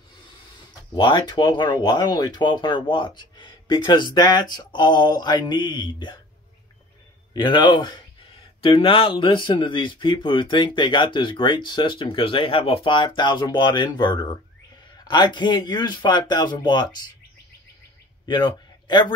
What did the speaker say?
Why 1200? Why only 1200 watts? Because that's all I need. You know, do not listen to these people who think they got this great system because they have a 5,000 watt inverter. I can't use 5,000 watts. You know, every